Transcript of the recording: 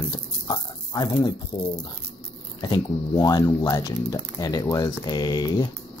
I've only pulled, I think, one legend, and it was a